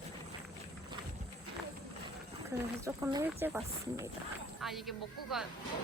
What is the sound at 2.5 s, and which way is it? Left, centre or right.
A woman's voice, centre.